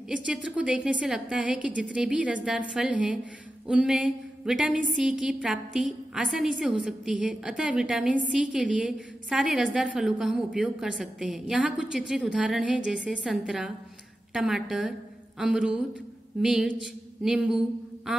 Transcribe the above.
इस चित्र को देखने से लगता है कि जितने भी रसदार फल हैं उनमें विटामिन सी की प्राप्ति आसानी से हो सकती है, अतः विटामिन सी के लिए सारे रसदार फलों का हम उपयोग कर सकते हैं। यहाँ कुछ चित्रित उदाहरण हैं जैसे संतरा, टमाटर, अमरूद, मिर्च, नींबू,